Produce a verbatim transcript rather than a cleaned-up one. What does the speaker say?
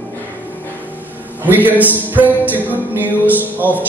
We can spread the good news of